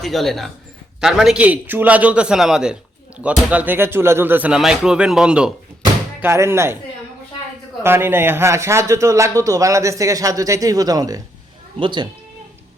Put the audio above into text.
জ্বলে না, তার মানে কি চুলা জ্বলতেছে না আমাদের। গতকাল থেকে চুলা জ্বলতেছে না, মাইক্রো ওভেন বন্ধ, কারেন্ট নাই, পানি নাই। হ্যাঁ, সাহায্য তো লাগবো তো, বাংলাদেশ থেকে সাহায্য চাইতেই হতো আমাদের, বুঝছেন?